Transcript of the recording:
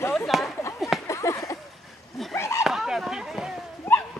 No, it's not. Fuck that pizza.